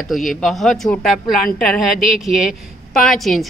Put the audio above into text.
तो ये बहुत छोटा प्लांटर है, देखिए 5 इंच।